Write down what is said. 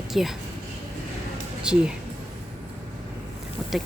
Ті. Отакі.